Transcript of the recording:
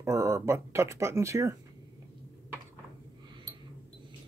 Or our touch buttons here.